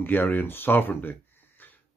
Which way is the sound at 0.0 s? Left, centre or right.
Left.